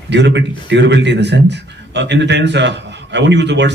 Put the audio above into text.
Durability in the sense? In the sense, I won't use the word.